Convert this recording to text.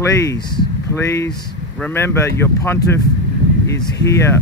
Please, please remember your pontiff is here.